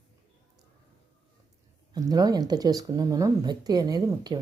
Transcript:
అందులో ఎంత చేసుకున్నా మనం భక్తి అనేది ముఖ్యం.